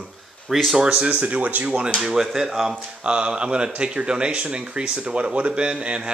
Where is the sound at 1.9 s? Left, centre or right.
Centre.